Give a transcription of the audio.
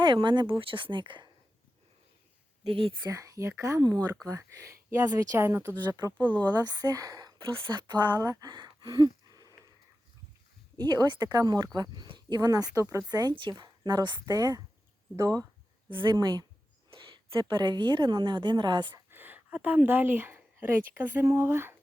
У мене був часник. Дивіться, яка морква. Я, звичайно, тут вже прополола все, просапала. І ось така морква. І вона 100% наросте до зими. Це перевірено не один раз. А там далі редька зимова.